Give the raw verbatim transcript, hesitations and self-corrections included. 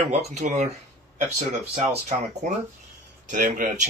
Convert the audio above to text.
And welcome to another episode of Sal's Comic Corner. Today I'm going to